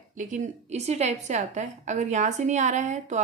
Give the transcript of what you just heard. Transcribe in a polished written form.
लेकिन इसी टाइप से आता है। अगर यहाँ से नहीं आ रहा है तो।